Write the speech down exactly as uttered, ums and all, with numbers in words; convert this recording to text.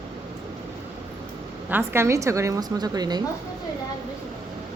আজকে আমি ইচ্ছা করে মচমচা করি নাই। মচমচে হইলে আর বেশি ভালো লাগে।